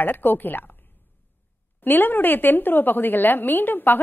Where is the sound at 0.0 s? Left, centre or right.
Left.